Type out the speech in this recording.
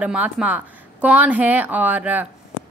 परमात्मा कौन है और।